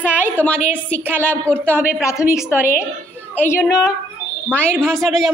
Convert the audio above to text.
তোমাদের শিক্ষা লাভ করতে হবে প্রাথমিক স্তরে। এই জন্য মায়ের ভাষাটা যেমন।